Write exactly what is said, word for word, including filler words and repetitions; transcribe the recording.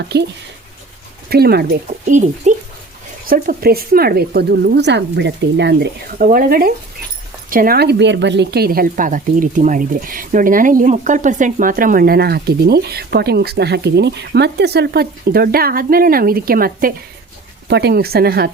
ಹಾಕಿ fill ಮಾಡಬೇಕು. ಈ ರೀತಿ ಸ್ವಲ್ಪ ಪ್ರೆಸ್ ಮಾಡಬೇಕು, ಅದು ಲೂಸ್ ಆಗಿಬಿಡತ್ತೆ. ಇಲ್ಲ ಅಂದರೆ ಒಳಗಡೆ ಚೆನ್ನಾಗಿ ಬೇರು ಬರಲಿಕ್ಕೆ ಇದು ಹೆಲ್ಪ್ ಆಗುತ್ತೆ ಈ ರೀತಿ ಮಾಡಿದರೆ. ನೋಡಿ, ನಾನಿಲ್ಲಿ ಮುಕ್ಕಾಲು ಪರ್ಸೆಂಟ್ ಮಾತ್ರ ಮಣ್ಣನ್ನು ಹಾಕಿದ್ದೀನಿ, ಪಾಟಿಂಗ್ ಮಿಕ್ಸ್ನ ಹಾಕಿದ್ದೀನಿ. ಮತ್ತೆ ಸ್ವಲ್ಪ ದೊಡ್ಡ ಆದಮೇಲೆ ನಾವು ಇದಕ್ಕೆ ಮತ್ತೆ ಪಾಟಿಂಗ್ ಮಿಕ್ಸನ್ನು ಹಾಕಿ.